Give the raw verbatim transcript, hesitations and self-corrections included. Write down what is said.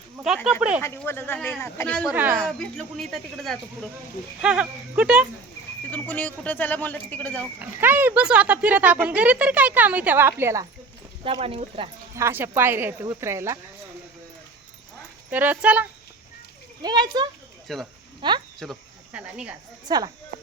का कपडे? खाली ओलं झालंय ना खाली. हा. भेटलं कुणी तर तिकडे जातो पुढं. हा, हा. कुठं? तिथून कुणी कुठं चला म्हणलं तर तिकडे जाऊ. काय बसू आता फिरत आपण घरी तरी काय काम आहे तेव्हा आपल्याला. दबाने उतरा, ह्या अशा पायऱ्या आहेत उतरायला. तर चला, निघायचं. चला. हा. चलो. चला, निघा. चला.